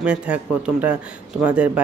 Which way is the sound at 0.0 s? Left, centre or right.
Centre.